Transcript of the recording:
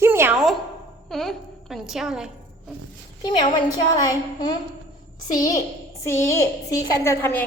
พี่เหมียว หืมมันเคี้ยวอะไร พี่เหมียวมันเคี้ยวอะไร สี สี สีกันจะทำยัง